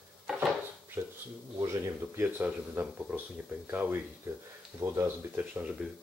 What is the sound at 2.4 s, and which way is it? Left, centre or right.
Speech, centre.